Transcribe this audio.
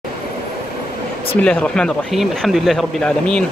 بسم الله الرحمن الرحيم. الحمد لله رب العالمين.